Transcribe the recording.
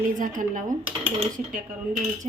आणि झाकण लावून 2 शिट्ट्या करून घ्यायच्या.